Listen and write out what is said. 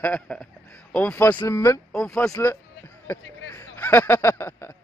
En face لمن؟ En face.